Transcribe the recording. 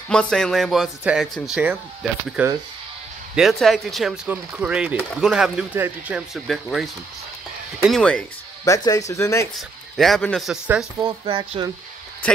Mustang Lambo as the tag team champ. That's because their tag team champ is going to be created. We're going to have new tag team championship decorations. Anyways, back to Aces and Eights. They're having a successful faction.